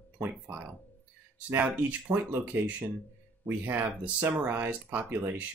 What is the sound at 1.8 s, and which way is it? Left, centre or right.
Speech, right.